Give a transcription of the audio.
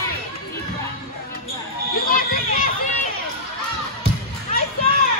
You got this, Cassie! Nice serve!